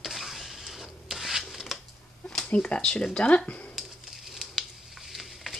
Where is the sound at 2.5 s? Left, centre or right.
Left.